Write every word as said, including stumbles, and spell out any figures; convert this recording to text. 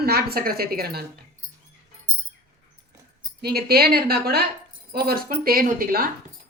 நாட்டு சர்க்கரை சேர்த்திக்கிறேன் நான். நீங்கள் தேன் இருந்தால் கூட ஒவ்வொரு ஸ்பூன் தேன் ஊற்றிக்கலாம்.